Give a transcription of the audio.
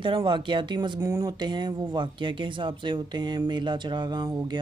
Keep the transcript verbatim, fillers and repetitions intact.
तरह वाक़याती मज़मून होते हैं, वो वाक़या के हिसाब से होते हैं। मेला चरागां हो गया।